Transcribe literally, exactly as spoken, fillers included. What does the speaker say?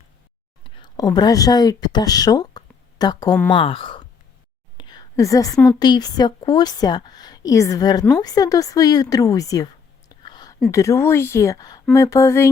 Ображають пташок та комах. Засмутився Кося і звернувся до своїх друзів. Друзі, ми повинні.